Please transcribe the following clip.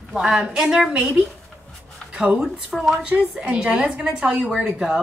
Launches. And there may be codes for launches, and Jenna's going to tell you where to go.